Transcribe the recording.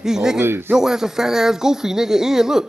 Nigga, your ass a fat ass goofy, nigga. And look.